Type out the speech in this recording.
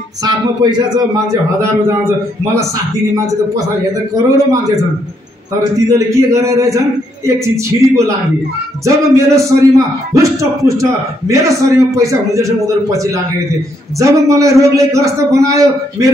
साथमा पैसा छ, मान्छे हजारौँ जान्छ, मलाई साथ दिने मान्छे त पछाडि हेर्दा करोडौँ मान्छे छन्। तर तिनीहरूले के गरेर रहेछन्? एकछिन छिरीको लागि। जब मेरो शरीरमा हुष्टपुष्ट, मेरो शरीरमा पैसा हुँदैछ, उनीहरू पछि लागेको थिए। जब मलाई रोगले ग्रस्त बनायो, मेरो।